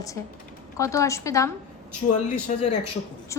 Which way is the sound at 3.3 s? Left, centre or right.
Centre.